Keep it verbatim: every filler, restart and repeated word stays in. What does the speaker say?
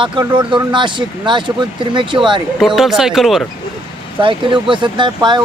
Chakan road धरून नाशिक, नाशिकहून त्रिमेची वारी. टोटल सायकलवर? सायकली बसत नाही, पाय.